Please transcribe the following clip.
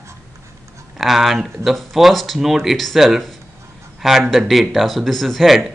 and the first node itself had the data. So this is head.